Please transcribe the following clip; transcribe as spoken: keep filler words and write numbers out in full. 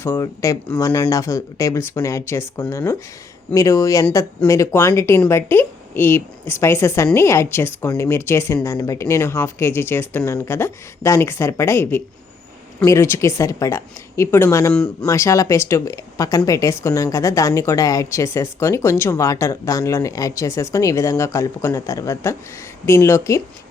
టే one and half tablespoon add చేసుకున్నాను. మీరు ఎంత మీరు క్వాంటిటీని బట్టి ఈ స్పైసెస్ అన్నీ యాడ్ చేసుకోండి, మీరు చేసిన దాన్ని బట్టి. నేను హాఫ్ కేజీ చేస్తున్నాను కదా, దానికి సరిపడా ఇవి, మీ రుచికి సరిపడా. ఇప్పుడు మనం మసాలా పేస్ట్ పక్కన పెట్టేసుకున్నాం కదా, దాన్ని కూడా యాడ్ చేసేసుకొని కొంచెం వాటర్ దానిలోనే యాడ్ చేసేసుకొని ఈ విధంగా కలుపుకున్న తర్వాత దీనిలోకి.